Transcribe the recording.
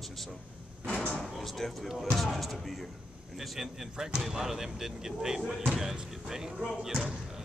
And so it's definitely a blessing just to be here. And frankly, a lot of them didn't get paid what you guys get paid. You know,